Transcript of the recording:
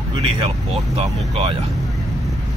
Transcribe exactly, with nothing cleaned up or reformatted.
Ylihelppo ottaa mukaan ja.